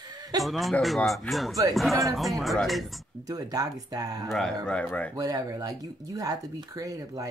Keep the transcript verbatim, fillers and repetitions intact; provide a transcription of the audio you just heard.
Hold on, do it. Yeah. But you know what I'm saying? Oh my Right. Or just do a doggy style. Right, right, right. Whatever. Like you, you have to be creative. Like.